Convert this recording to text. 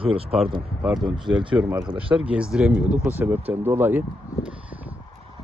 Pardon, pardon, düzeltiyorum arkadaşlar. Gezdiremiyorduk o sebepten dolayı.